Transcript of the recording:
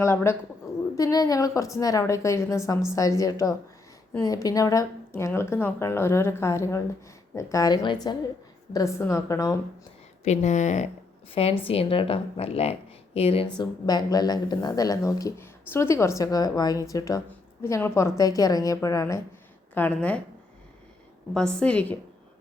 ഞങ്ങളവിടെ പിന്നെ ഞങ്ങൾ കുറച്ച് നേരം അവിടെയൊക്കെ ഇരുന്ന് സംസാരിച്ചു കേട്ടോ. പിന്നെ അവിടെ ഞങ്ങൾക്ക് നോക്കാനുള്ള ഓരോരോ കാര്യങ്ങളുണ്ട്. കാര്യങ്ങൾ വെച്ചാൽ ഡ്രസ്സ് നോക്കണം, പിന്നെ ഫാൻസി ഉണ്ട് കേട്ടോ, നല്ല ഇയറിങ്സും ബാംഗിളെല്ലാം കിട്ടുന്ന അതെല്ലാം നോക്കി ശ്രുതി കുറച്ചൊക്കെ വാങ്ങിച്ചു കേട്ടോ. അപ്പോൾ ഞങ്ങൾ പുറത്തേക്ക് ഇറങ്ങിയപ്പോഴാണ് കാണുന്നത് ബസ് ഇരിക്കും.